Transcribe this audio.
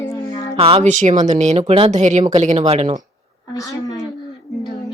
ఆ విషయమందు నేను కూడా ధైర్యము కలిగిన వాడను.